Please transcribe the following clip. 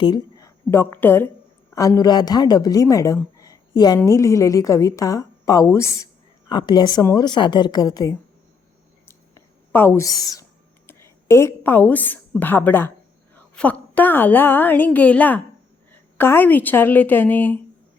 Doctor Anuradha डबली madam यांनी लिहिलेली कविता पाऊस आपल्यासमोर सादर करते. पाऊस. एक पाऊस भाबडा, फक्त आला आणि गेला. काय विचारले त्याने?